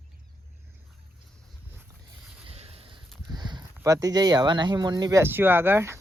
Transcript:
પતી જઈ હવે નહીં મુન્ની બેસ્યું આગળ.